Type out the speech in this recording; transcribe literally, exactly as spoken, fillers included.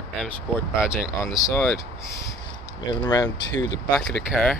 M Sport badging on the side. Moving around to the back of the car.